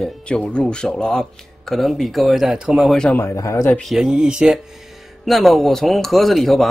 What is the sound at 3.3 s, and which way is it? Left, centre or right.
Speech, left.